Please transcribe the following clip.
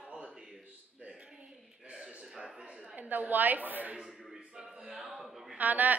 And the wife, Anna,